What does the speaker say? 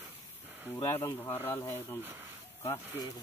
पूरा एकदम भरल है एकदम कस के।